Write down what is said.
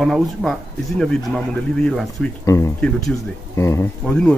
Ona ũsu ma Isinya Feeds mamũdelivery last week, kĩndũ Tuesday. Oyu nĩ